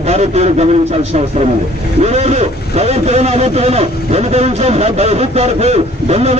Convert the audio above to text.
భారతీయులు గమనించాల్సిన అవసరం ఉంది. ఈ రోజు కవర్తగన అవర్తగన వెనుక నుంచి by hook are దొంగ.